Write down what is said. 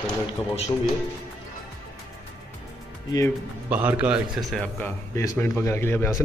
Servant का washroom ये बाहर का एक्सेस है आपका बेसमेंट वगैरह के लिए, आप यहाँ से।